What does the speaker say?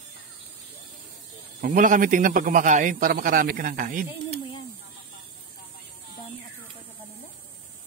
Huwag mo lang kami tingnan pag kumakain para makarami ka ng kain. Kainin mo yan. Daming asukal sa kanila.